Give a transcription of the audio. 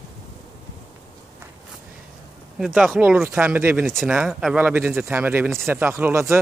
İndi daxil oluruq təmir evin içinə. Əvvəla birinci təmir evin içinə daxil olacaq.